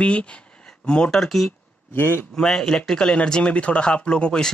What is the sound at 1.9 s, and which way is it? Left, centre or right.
Speech, left.